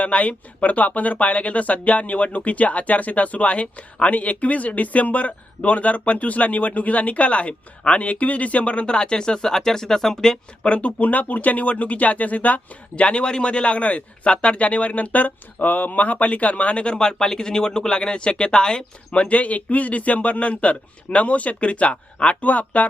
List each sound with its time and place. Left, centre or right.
0.0 s speech: left; by 10.7 s centre
10.7 s speech: left
13.1 s speech: left
19.1 s speech: left